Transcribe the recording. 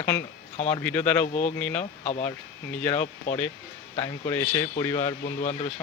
এখন আমার ভিডিও দ্বারা উপভোগ নিয়ে নাও, আবার নিজেরাও পরে টাইম করে এসে পরিবার বন্ধুবান্ধবের সঙ্গে।